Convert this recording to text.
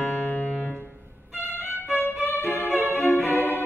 (no speech)